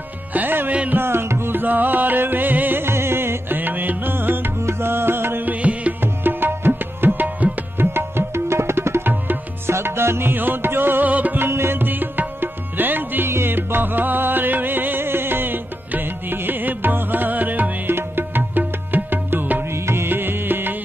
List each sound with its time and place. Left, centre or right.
0.3 s music: right
0.9 s music: right
6.2 s music: right